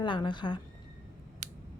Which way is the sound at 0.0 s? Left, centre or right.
Centre.